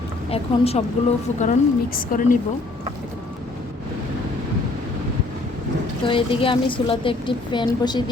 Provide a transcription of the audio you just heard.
এখন সবগুলো উপকরণ মিক্স করে নিব। তো এদিকে আমি চুলাতে একটি প্যান বসিয়ে।